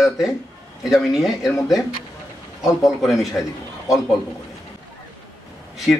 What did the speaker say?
এই যে আমি নিয়ে এর মধ্যে অল্প অল্প করে মিশাই দিব, অল্প অল্প করে।